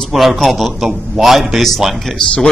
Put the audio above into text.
What I would call the wide baseline case. So